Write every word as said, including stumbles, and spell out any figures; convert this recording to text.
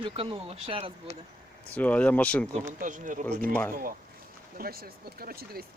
Глюкануло, ще раз буде. Все, а я машинку Завантаження робочого познімаю. Стола. Давай ще раз. От, коротше, дивись.